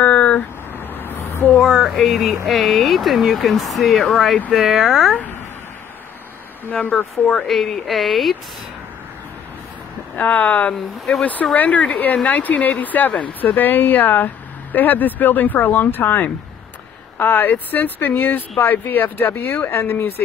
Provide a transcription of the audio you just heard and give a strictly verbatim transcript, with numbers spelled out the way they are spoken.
Four eighty-eight, and you can see it right there. Number four eighty-eight. Um, it was surrendered in nineteen eighty-seven, so they, uh, they had this building for a long time. Uh, it's since been used by V F W and the museum.